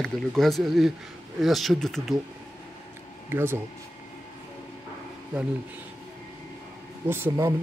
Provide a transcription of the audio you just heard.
ده الجهاز إيه؟ قياس شدة الضوء. جهاز اهو. يعني بص لما اعمل.